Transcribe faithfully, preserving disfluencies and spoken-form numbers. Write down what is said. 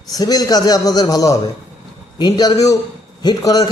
Civil কাজে আপনাদের ভালো হবে। ইন্টারভিউ হিট করার।